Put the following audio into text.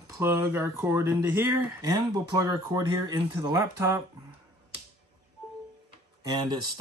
Plug our cord into here, and we'll plug our cord here into the laptop, and it